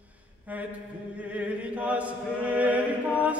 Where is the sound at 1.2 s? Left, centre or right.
Centre.